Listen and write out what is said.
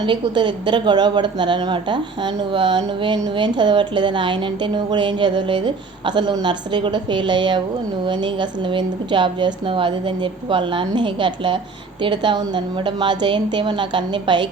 తండ్రి కూతురు ఇద్దరు గొడవ పడుతున్నారు అనమాట. నువ్వేం చదవట్లేదని ఆయన అంటే, నువ్వు కూడా ఏం చదవలేదు, అసలు నువ్వు నర్సరీ కూడా ఫెయిల్ అయ్యావు, నువ్వని అసలు నువ్వెందుకు జాబ్ చేస్తున్నావు అది ఇది అని చెప్పి వాళ్ళ నాన్న ఇక అట్లా తిడతా ఉందన్నమాట. మా జయంతి ఏమో నాకు అన్ని బైక్.